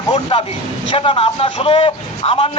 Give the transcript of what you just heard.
Vote দাবি, সেটা না। আপনার শুধু আমার।